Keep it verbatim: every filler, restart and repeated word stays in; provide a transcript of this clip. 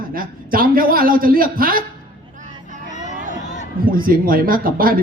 นะจำแค่ว่าเราจะเลือกพรรค โอ้ยเสียงหน่อยมากกลับบ้าน